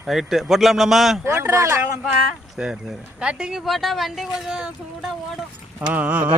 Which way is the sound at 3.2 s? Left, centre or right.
Centre.